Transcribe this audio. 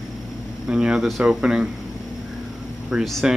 Then you have this opening for your sink.